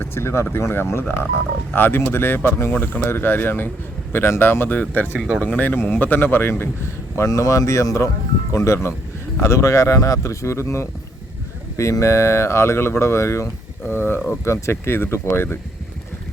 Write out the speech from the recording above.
തെരച്ചിൽ നടത്തിക്കൊണ്ട് നമ്മൾ ആദ്യം മുതലേ പറഞ്ഞു കൊടുക്കുന്ന ഒരു കാര്യമാണ്. ഇപ്പോൾ രണ്ടാമത് തെരച്ചിൽ തുടങ്ങുന്നതിന് മുമ്പ് തന്നെ പറയുന്നുണ്ട് മണ്ണുമാന്തി യന്ത്രം കൊണ്ടുവരണം. അത് പ്രകാരമാണ് ആ തൃശ്ശൂരിൽ നിന്ന് പിന്നെ ആളുകൾ ഇവിടെ വരും ഒക്കെ ചെക്ക് ചെയ്തിട്ട് പോയത്.